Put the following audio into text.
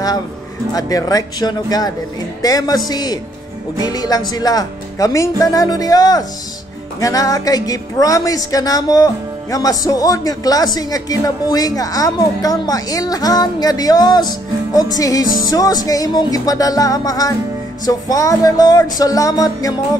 Have a direction, O God, and intimacy. Ug dili lang sila, kaming tanan, O Dios, nga naa kay gi-promise kanamo nga masuod nga klase nga kinabuhi nga amo kang mailhan nga Dios og si Jesus nga imong gipadala, Amahan. So Father Lord, salamat nga mao.